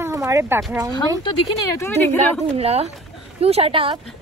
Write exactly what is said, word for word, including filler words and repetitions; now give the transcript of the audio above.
हमारे बैकग्राउंड में। हम तो दिख ही नहीं रहे, तुम ही दिख रहे हो। धुंधला। You shut up.